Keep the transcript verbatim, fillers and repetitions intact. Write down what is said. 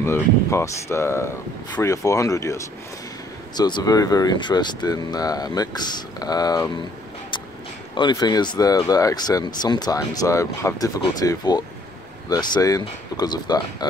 The past uh, three or four hundred years. So it's a very, very interesting uh, mix. Um, only thing is the, the accent, sometimes I have difficulty with what they're saying because of that.